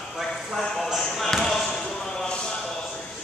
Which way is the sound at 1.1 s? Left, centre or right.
Centre.